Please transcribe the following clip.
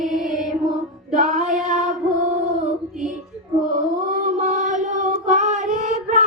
প্রেম দয়া ভক্তি কোমল করে।